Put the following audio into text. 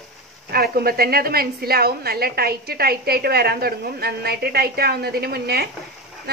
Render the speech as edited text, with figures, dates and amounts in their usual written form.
അളക്കുമ്പോൾ തന്നെ അത് മനസ്സിലാവും. നല്ല ടൈറ്റ് ആയിട്ട് വരാൻ തുടങ്ങും. നന്നായിട്ട് ടൈറ്റ് ആവുന്നതിന് മുന്നേ.